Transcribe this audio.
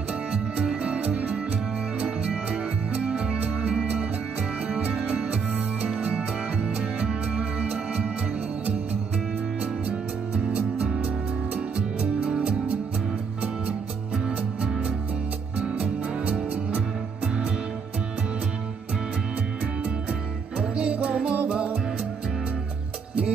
Oye, ¿cómo va?